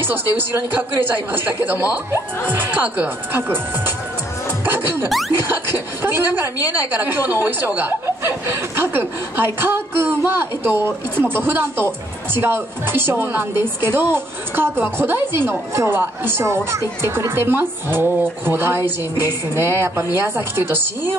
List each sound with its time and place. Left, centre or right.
0.0 s a woman's voice: right